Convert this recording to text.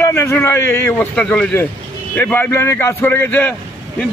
National এই অবস্থা চলেছে। এই পাইপলাইনে কাজ করে গেছে, কিন্তু।